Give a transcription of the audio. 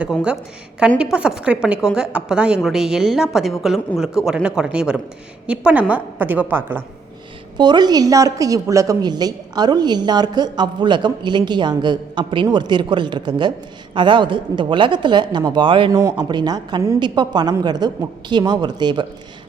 இருக்கவங்க கண்டிப்பாக சப்ஸ்கிரைப் பண்ணிக்கோங்க. அப்போ தான் எங்களுடைய எல்லா பதிவுகளும் உங்களுக்கு உடனுக்குடனே வரும். இப்போ நம்ம பதிவை பார்க்கலாம். பொருள் இல்லார்க்கு இவ்வுலகம் இல்லை, அருள் இல்லார்க்கு அவ்வுலகம் இலங்கியாங்கு அப்படின்னு ஒரு திருக்குறள் இருக்குங்க. அதாவது இந்த உலகத்தில் நம்ம வாழணும் அப்படின்னா கண்டிப்பாக பணங்கிறது முக்கியமாக ஒரு தேவை.